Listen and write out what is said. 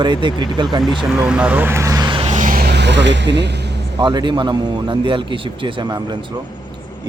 ఎవరైతే క్రిటికల్ కండిషన్లో ఉన్నారో ఒక వ్యక్తిని ఆల్రెడీ మనము నంద్యాలకి షిఫ్ట్ చేసాము అంబులెన్స్లో.